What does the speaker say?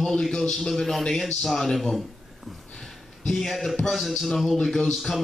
Holy Ghost living on the inside of him. He had the presence of the Holy Ghost coming.